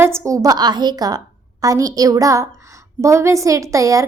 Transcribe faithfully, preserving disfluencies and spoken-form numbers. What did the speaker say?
खरंच उभा आहे का आणि एवढा भव्य सेट तयार.